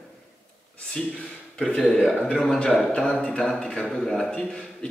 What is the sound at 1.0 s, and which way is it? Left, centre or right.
Speech, centre.